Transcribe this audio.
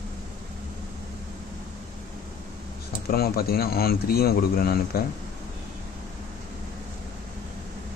அப்புறமா பார்த்தீங்கன்னா ஆன் 3யும் கொடுக்குறேன் நான் இப்போ.